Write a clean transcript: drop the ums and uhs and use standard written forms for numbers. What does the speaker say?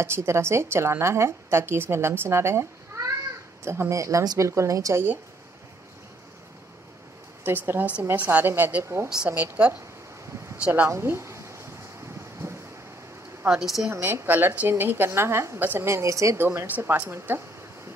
अच्छी तरह से चलाना है ताकि इसमें लम्स ना रहे। तो हमें लम्स बिल्कुल नहीं चाहिए। तो इस तरह से मैं सारे मैदे को समेट कर चलाऊंगी और इसे हमें कलर चेंज नहीं करना है, बस हमें इसे 2 मिनट से 5 मिनट तक।